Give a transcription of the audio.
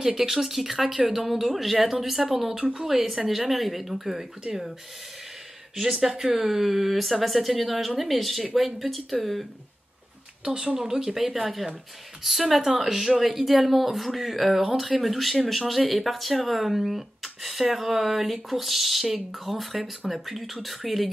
Il y a quelque chose qui craque dans mon dos. J'ai attendu ça pendant tout le cours et ça n'est jamais arrivé. Donc écoutez, j'espère que ça va s'atténuer dans la journée, mais j'ai une petite tension dans le dos qui est pas hyper agréable. Ce matin, j'aurais idéalement voulu rentrer, me doucher, me changer et partir faire les courses chez Grand Frais parce qu'on n'a plus du tout de fruits et légumes.